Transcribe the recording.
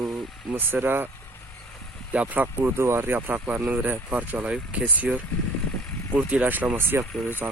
Mısıra yaprak kurdu var. Yapraklarını böyle parçalayıp kesiyor. Kurt ilaçlaması yapıyoruz.